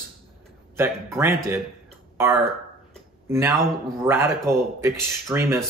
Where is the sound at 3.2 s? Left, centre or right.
Centre.